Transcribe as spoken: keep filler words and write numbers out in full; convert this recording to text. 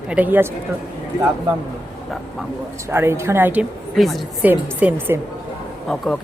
এটা কি আছে? ডাক বাংলো। ডাক বাংলো আছে। আর এইখানে item same same same. Okay okay.